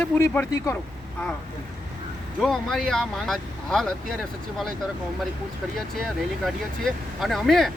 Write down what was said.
પૂરી ભરતી કરો. હા, જો અમારી આ માંગ હાલ અત્યારે સચિવાલય તરફ અમારી કૂચ કરીએ છીએ, રેલી કાઢીએ છીએ અને અમે.